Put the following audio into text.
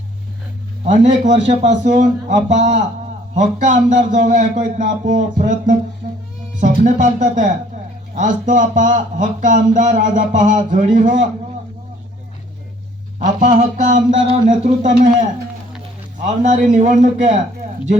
अनेक वर्षापासून आपा हक्का आमदार जोवे कोईतना आपो प्रयत्न सपने पालतात है। आज तो आपा हक्का आमदार आज आपा हा जोडी हो। आपा हक्का आमदार नेतृत्व में है आवणारी निवडणूक।